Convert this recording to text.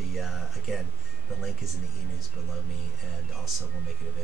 Again, the link is in the e-news below me, and also we'll make it available.